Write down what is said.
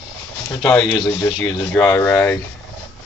Which I usually just use a dry rag.